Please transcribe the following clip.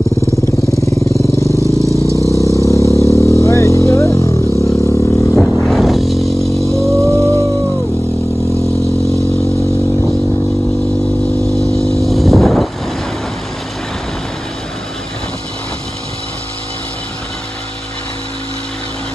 Go ahead, you good?